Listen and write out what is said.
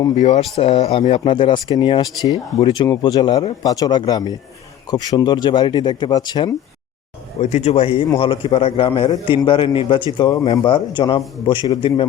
Viewers, আমি আপনাদের আজকে নিয়ে আসছি বুড়িচং উপজেলার পাচোরা গ্রামে। খুব সুন্দর যে বাড়িটি দেখতে পাচ্ছেন, ঐতিহ্যবাহী মহালক্ষ্মীপাড়া গ্রামের তিনবারের নির্বাচিত মেম্বার জনাব বশিরউদ্দিন।